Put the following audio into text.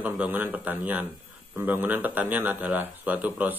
Pembangunan pertanian. Pembangunan pertanian adalah suatu proses.